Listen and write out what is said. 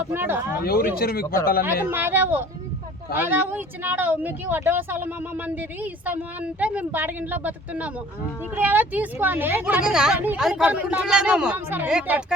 ఎవరు ఇచ్చారు మీకు పట్టాలన్నీ? అది మాదావు ఇచ్చినాడు. మీకు వడ్డవసాలమ్మ మందిది ఇస్తాము అంటే మేము బాడిగింట్లో బతుకుతున్నాము. ఇక్కడ ఏదో తీసుకొని అది కట్టుకుంటున్నాము. సార్ అంతే.